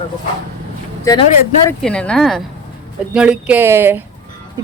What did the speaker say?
ಜನವರಿ 16ಕ್ಕೆನೇನಾ? 17ಕ್ಕೆ.